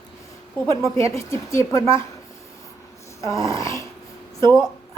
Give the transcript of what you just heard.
ผู้เพิ่นบ่เผ็ดจิบจิบเพิ่นมา เอ้ยสู้